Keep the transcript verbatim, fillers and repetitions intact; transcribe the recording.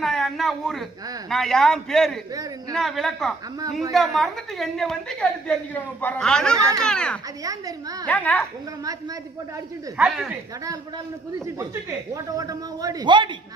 நான் என்ன ஊரு, நான் என் பேரு, என்ன விளக்கம், இங்க மறந்துட்டு என்ன வந்து கேட்டு தெரிஞ்சுக்கிறவங்க பாரு. அது வந்தானே. அது ஏன் தெரியுமா? ஏங்க? உங்களை மாத்தி மாத்தி போட்டு அடிச்சுட்டு அடிச்சுட்டு. தடால் புடால்னு குதிச்சுட்டு குதிச்சுட்டு. ஓட்ட ஓட்டமா ஓடி ஓடி.